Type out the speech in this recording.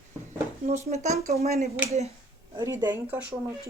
Ну, сметанка у мене буде ріденька, що ну.